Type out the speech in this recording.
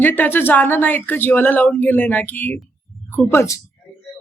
म्हणजे त्याचं जाणं ना इतकं जीवाला लावून गेलंय ना की खूपच.